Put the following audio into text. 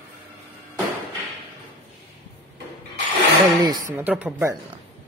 Bellissima, troppo bella.